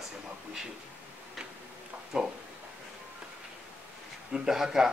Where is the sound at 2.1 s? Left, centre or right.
Centre.